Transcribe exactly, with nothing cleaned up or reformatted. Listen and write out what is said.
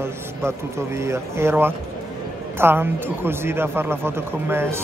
Sbattuto via. Ero a tanto così da fare la foto con Messi.